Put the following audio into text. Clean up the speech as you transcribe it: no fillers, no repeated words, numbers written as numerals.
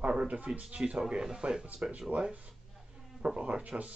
Ara defeats Chitoge in a fight but spares her life. Purple Heart trusts